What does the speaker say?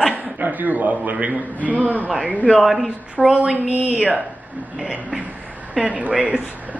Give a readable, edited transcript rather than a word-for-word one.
Don't you love living with me? Oh my god, he's trolling me. Anyways.